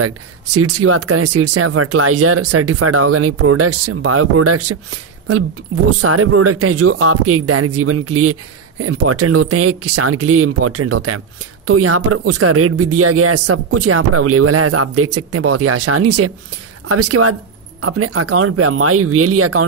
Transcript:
Seeds की बात करें, सीड्स हैं, fertiliser, certified organic products, bio products, मतलब वो सारे प्रोडक्ट हैं जो आपके एक दैनिक जीवन के लिए इंपॉर्टेंट होते हैं, एक किसान के लिए इंपॉर्टेंट होते हैं। तो यहाँ पर उसका रेट भी दिया गया है, सब कुछ यहाँ पर अवेलेबल है, आप देख सकते हैं बहुत ही आसानी से। अब इसके बाद अपने अकाउंट पे माई वेली अकाउंट।